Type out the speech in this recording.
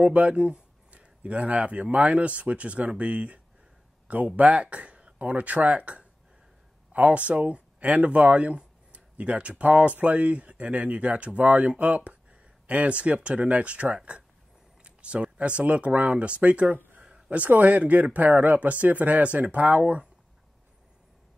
Button. You're going to have your minus, which is going to be go back on a track also, and the volume. You got your pause play, and then you got your volume up and skip to the next track. So that's a look around the speaker. Let's go ahead and get it paired up. Let's see if it has any power.